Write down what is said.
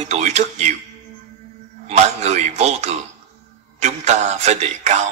Tuổi rất nhiều. Mạng người vô thường, chúng ta phải đề cao.